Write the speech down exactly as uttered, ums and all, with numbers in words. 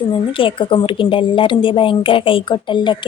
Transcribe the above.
നിന്ന് കേക്കൊക്കെ മുറിക്കുന്നുണ്ട്. എല്ലാവരും ദേ ഭയങ്കര കൈക്കൊട്ടലിലൊക്കെ.